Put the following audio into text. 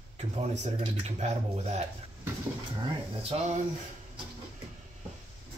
Components that are going to be compatible with that. All right, that's on.